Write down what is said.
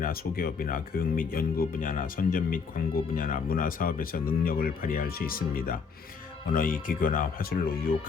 소개업이나 교육 및 연구 분야나 선전 및 광고 분야나 문화사업에서 능력을 발휘할 수 있습니다. 언어의 기교나 화술로 유혹.